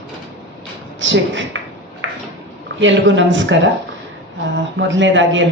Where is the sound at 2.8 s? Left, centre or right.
Right.